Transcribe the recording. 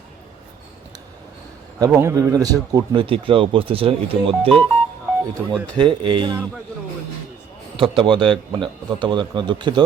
এবং বিভিন্ন দেশের কূটনৈতিকরা উপস্থিত ছিলেন। ইতিমধ্যে এই তত্ত্বাবধায়ক, মানে তত্ত্বাবধায়ক দুঃখিত,